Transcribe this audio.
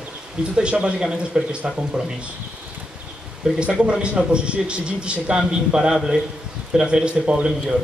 I tot això bàsicament és perquè està Compromís. Perquè està Compromís en l'oposició exigint aquest canvi imparable per a fer este poble millor.